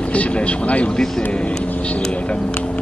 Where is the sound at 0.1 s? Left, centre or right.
Left.